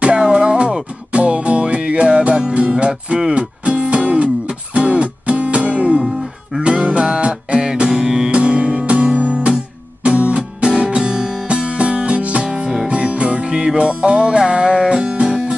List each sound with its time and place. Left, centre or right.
0.0 s music: centre
8.3 s music: right